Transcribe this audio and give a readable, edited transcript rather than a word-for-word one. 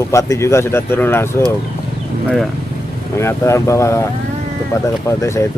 Bupati juga sudah turun langsung. Mengatakan bahwa kepada kepala desa itu.